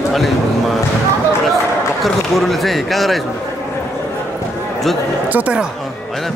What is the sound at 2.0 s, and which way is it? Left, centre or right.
A man's voice, centre.